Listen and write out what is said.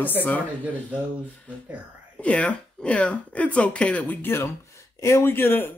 Effects aren't as good as those, but they're all right. Yeah, it's okay that we get them. And we get a